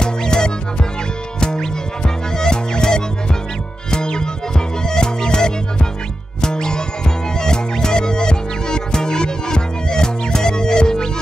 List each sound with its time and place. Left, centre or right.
0.0 s music: left